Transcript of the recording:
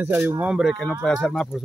De un hombre que no puede hacer más por su